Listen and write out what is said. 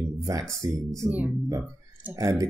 vaccines and stuff. And